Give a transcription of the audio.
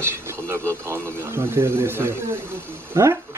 건달보다 더한 놈이야. 저한테 그랬어요. 어?